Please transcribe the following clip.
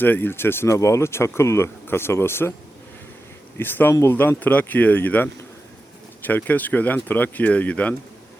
İlçesine bağlı Çakıllı kasabası. İstanbul'dan Trakya'ya giden, Çerkezköy'den Trakya'ya giden,